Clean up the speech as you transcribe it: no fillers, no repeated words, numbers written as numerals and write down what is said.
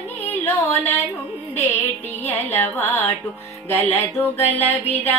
నీలోన నుండేటి అలవాటు గలదు గల.